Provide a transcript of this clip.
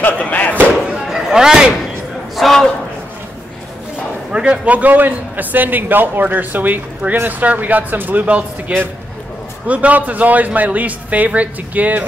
Cut the mat. All right, so we'll go in ascending belt order. So we're going to start. We got some blue belts to give. Blue belt is always my least favorite to give.